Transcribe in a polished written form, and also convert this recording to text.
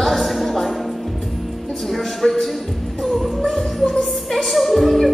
Not a simple life. It's a hairspray too. Oh, Link, want a special.